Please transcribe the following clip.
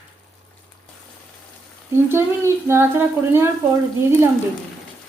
3-4 minute নাড়াচাড়া করে নেওয়ার পর দিয়ে দিলাম বেগুন।